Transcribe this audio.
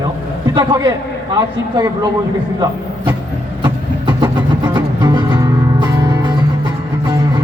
삐딱하게 다 같이 힘차게 불러보면 좋겠습니다.